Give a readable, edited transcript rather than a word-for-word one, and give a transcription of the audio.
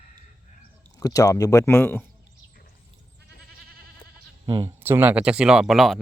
กูจอบอยู่เบิดมื้อ ซุมนั้นก็จักสิรอดบ่รอด